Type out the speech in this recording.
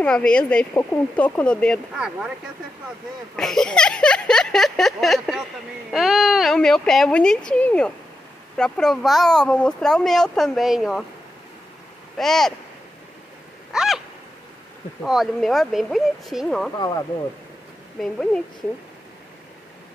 Uma vez, daí ficou com um toco no dedo. Ah, agora quer você fazer? Olha o pé também. Ah, o meu pé é bonitinho. Pra provar, ó, vou mostrar o meu também, ó. Pera. Ah! Olha, o meu é bem bonitinho, ó. Falador. Bem bonitinho.